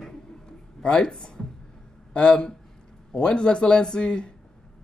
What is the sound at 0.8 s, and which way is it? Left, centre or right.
Speech, left.